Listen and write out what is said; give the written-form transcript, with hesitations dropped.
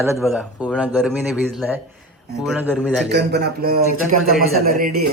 झालंच बघा, पूर्ण गरमीने भिजलाय, पूर्ण गरमी झाली. चिकन पण आपलं चिकनचा चिकन पण ready झालंय. मसाला रेडी आहे.